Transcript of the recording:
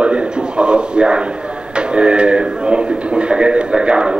دي هتشوف حضراتكم يعني ممكن تكون حاجات هترجعنا.